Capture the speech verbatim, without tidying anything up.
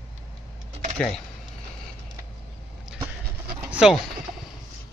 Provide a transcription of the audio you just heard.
Okay. So.